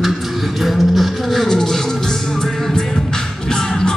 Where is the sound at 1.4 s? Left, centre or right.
Centre.